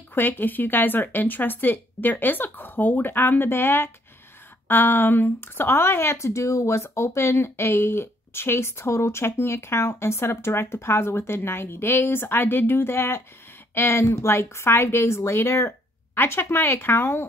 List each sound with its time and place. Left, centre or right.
0.1 s speech: left